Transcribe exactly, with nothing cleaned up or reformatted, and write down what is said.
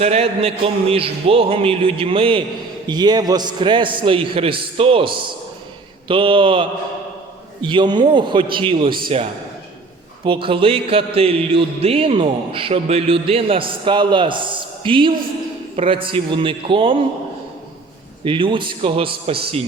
Посередником між Богом і людьми є Воскреслий Христос, то йому хотілося покликати людину, щоб людина стала співпрацівником людського спасіння.